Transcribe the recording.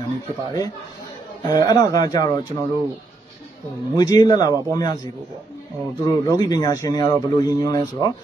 နည်းဖြစ်ပါတယ်။အဲ့ဒါကကြတော့ကျွန်တော်တို့ဟိုငွေကြေးလာဘ်လာဘပေါ်များစေဖို့ပေါ့။ဟိုသူတို့လောကီပညာရှင်တွေကတော့ဘယ်လိုရည်ညွှန်းလဲဆိုတော့။